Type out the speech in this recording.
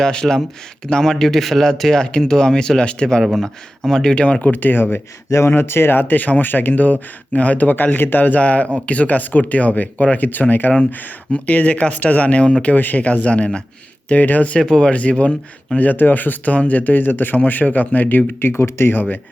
আসলাম, কিন্তু আমার ডিউটি ফেলাতে কিন্তু আমি চলে আসতে পারবো না, আমার ডিউটি আমার করতেই হবে। যেমন হচ্ছে রাতে সমস্যা, কিন্তু হয়তো বা কালকে তার যা কিছু কাজ করতে হবে, করার কিচ্ছু নাই, কারণ এ যে কাজটা জানে অন্য কেউ সে কাজ জানে না। তো এটা হচ্ছে প্রবাস জীবন, মানে যতই অসুস্থ হন, যতই যত সমস্যা হোক, আপনার ডিউটি করতেই হবে।